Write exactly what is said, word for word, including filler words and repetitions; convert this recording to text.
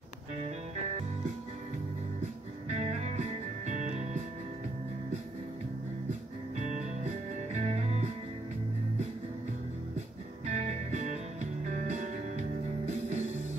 (no speech)